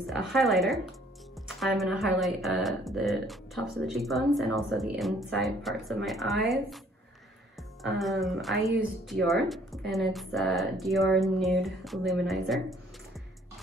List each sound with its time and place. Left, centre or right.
0.0 s speech: centre
8.0 s speech: centre